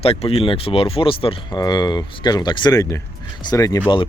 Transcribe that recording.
Так повільно, як Subaru Forester, скажімо так, середні бали.